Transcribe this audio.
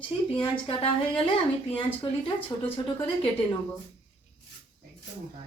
পেঁয়াজ কাটা হয়ে গেলে আমি পেঁয়াজ কলিটা ছোট ছোট করে কেটে নেব।